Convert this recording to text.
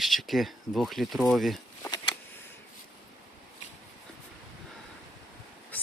Ящики двохлітрові.